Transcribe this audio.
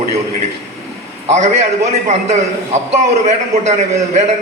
ஒரு நிகழ்ச்சி. ஆகவே அதுபோல இப்போ அந்த அப்பா ஒரு வேடம் போட்டானே, வேடன்.